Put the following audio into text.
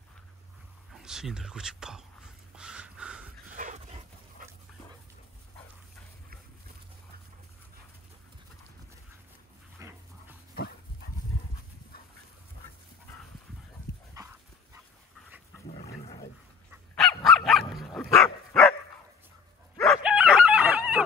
영순이 늘고 싶어.